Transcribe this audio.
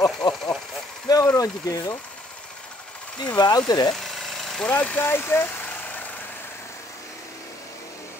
Nog een rondje, kerel. Die Wouter, hè? Vooruitkijken.